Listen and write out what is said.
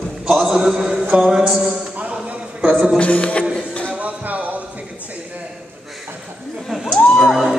Positive comments, preferably. I love how all the tickets say men. Very.